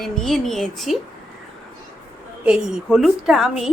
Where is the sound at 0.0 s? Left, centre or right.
Centre.